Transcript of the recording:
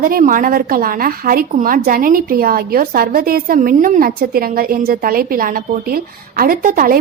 மாணவர்களான ஹரிகுமார், ஜனனி பிரியா ஆகியோர் சர்வதேச மின்னும் நட்சத்திரங்கள் என்ற தலைப்பிலான போட்டியில் அடுத்த.